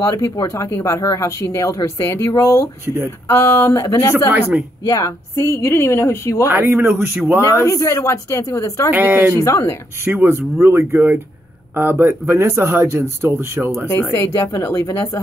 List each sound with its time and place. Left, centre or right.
0.0 s speech: left
4.3 s speech: right
4.8 s a woman's voice: left
5.3 s speech: left
6.4 s speech: right
7.4 s speech: left
8.9 s speech: right
9.4 s speech: left
10.0 s speech: right
14.1 s speech: left